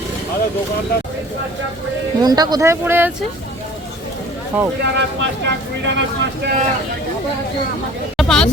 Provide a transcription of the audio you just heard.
মনটা কোথায় পড়ে আছে? 5।